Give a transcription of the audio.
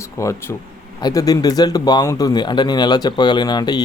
చేసుకోవచ్చు. అయితే దీని రిజల్ట్ బాగుంటుంది. అంటే నేను ఎలా చెప్పగలిగినా అంటే.